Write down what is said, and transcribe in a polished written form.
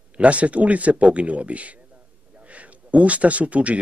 Nasred ulice poginuo bih. Usta su tuđih.